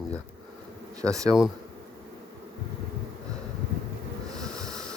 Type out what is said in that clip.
Я. Сейчас я вон.